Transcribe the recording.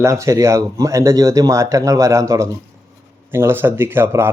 എല്ലാം ശരിയാകും, എന്റെ ജീവിതത്തിൽ മാറ്റങ്ങൾ വരാൻ തുടങ്ങും. നിങ്ങൾ ശ്രദ്ധിക്കുക.